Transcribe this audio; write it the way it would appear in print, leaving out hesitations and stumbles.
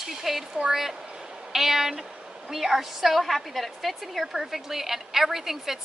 We paid for it, and we are so happy that it fits in here perfectly and everything fits.